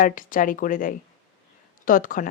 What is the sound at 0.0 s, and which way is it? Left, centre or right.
Speech, left.